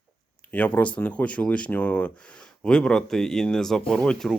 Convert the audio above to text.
Я просто не хочу лишнього вибрати і не запороть руку.